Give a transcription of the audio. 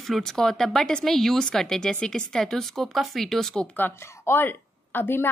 Fluids का होता है, बट इसमें यूज़ करते हैं जैसे कि स्टेथोस्कोप का, फीटोस्कोप का। और अभी मैं